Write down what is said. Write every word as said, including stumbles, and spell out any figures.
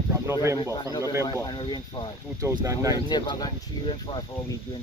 From November, from November, rainfall. two thousand nineteen. We never gotten three rainfall for a week during.